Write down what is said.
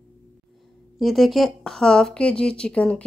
ये देखें, half KG chicken.